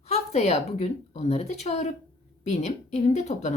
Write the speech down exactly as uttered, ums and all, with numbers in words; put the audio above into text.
Haftaya bugün onları da çağırıp benim evimde toplanalım.